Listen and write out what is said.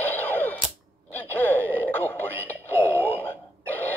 Decay complete form.